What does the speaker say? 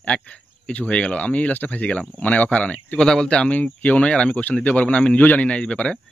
এক কিছু হয়ে গেল, আমি লাস্টে ফেঁসে গেলাম মানে অকারণে। সত্যি কথা বলতে আমি কেউ নয়, আর আমি কোশ্চেন দিতে পারবো না, আমি নিজেও জানি না এই ব্যাপারে।